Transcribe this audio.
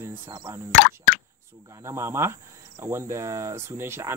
Saɓanin zuciya. So ga na mama wanda sunan shi.